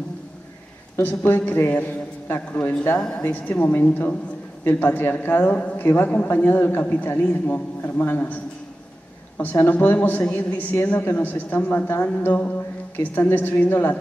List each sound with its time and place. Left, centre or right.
1.0 s a woman's voice: left
3.0 s a woman's voice: centre
3.3 s a woman's voice: left
9.4 s a woman's voice: left